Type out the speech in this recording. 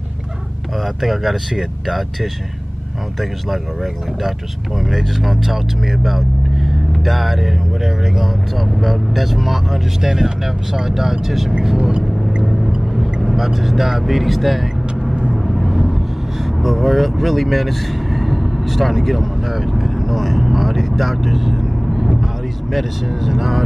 I think I gotta see a dietitian. I don't think it's like a regular doctor's appointment. They just gonna talk to me about dieting and whatever they gonna talk about. That's from my understanding. I never saw a dietitian before about this diabetes thing. But really, man, it's starting to get on my nerves, man. Annoying. All these doctors and all these medicines and all.